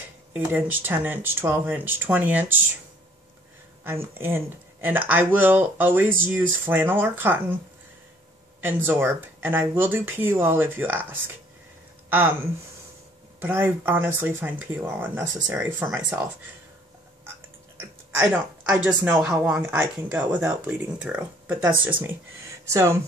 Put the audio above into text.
8 inch, 10 inch, 12 inch, 20 inch. And I will always use flannel or cotton and Zorb, and I will do PUL if you ask. But I honestly find PUL unnecessary for myself. I just know how long I can go without bleeding through, but that's just me. So.